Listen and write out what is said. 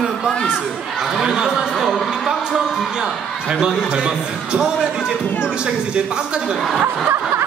빵이 있어요. 아, 일어났을 때 얼굴이 빵처럼 붓냐? 닮았어. 처음에는 이제 동물로 시작해서 이제 빵까지 가요.